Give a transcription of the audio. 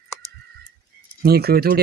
นี่คือทุเรียน